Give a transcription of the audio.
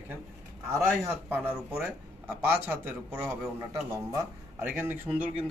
দেখেন 2.5 হাত পানার উপরে 5 হাতের উপরে হবে ওড়নাটা লম্বা। আর এখানে সুন্দর কিন্তু।